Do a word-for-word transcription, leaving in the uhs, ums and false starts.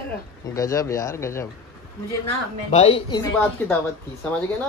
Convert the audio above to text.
गजब यार गजब। मुझे ना भाई इस बात की दावत थी, समझ गए ना।